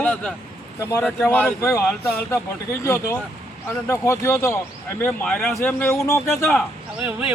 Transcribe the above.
તમારે કહેવાનું કે ભાઈ હાલતા હાલતા ભટકી ગયો હતો અને ડખો થયો હતો, અમે માર્યા છે એમને એવું ન કહેતા. હવે.